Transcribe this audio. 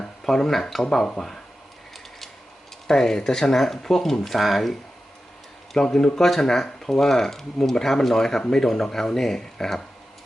เพราะน้ำหนักเขาเบากว่า แต่จะชนะพวกหมุนซ้าย ลองกินุสก็ชนะ เพราะว่ามุมปะทะมันน้อยครับ ไม่โดนน็อกเอาท์แน่นะครับ